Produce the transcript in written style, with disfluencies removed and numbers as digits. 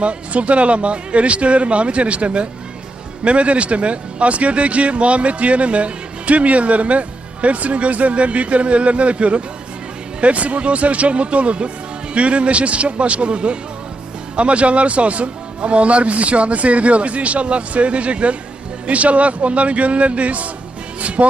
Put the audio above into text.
Sultan Alama, eniştelerime, Hamit enişteme, Mehmet enişteme, askerdeki Muhammed yeğenime, tüm yeğenlerime, hepsinin gözlerinden, büyüklerimin ellerinden öpüyorum. Hepsi burada olsaydı çok mutlu olurduk. Düğünün neşesi çok başka olurdu. Ama canları sağ olsun. Ama onlar bizi şu anda seyrediyorlar. Bizi inşallah seyredecekler. İnşallah onların gönüllerindeyiz. Spor.